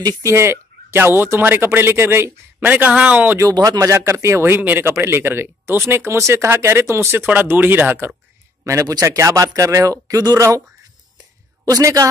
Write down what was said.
दिखती है, क्या वो तुम्हारे कपड़े लेकर गई? मैंने कहा हाँ, वो जो बहुत मजाक करती है वही मेरे कपड़े लेकर गई। तो उसने मुझसे कहा कि अरे तुम मुझसे थोड़ा दूर ही रहा करो। मैंने पूछा क्या बात कर रहे हो, क्यों दूर रहूं? उसने कहा।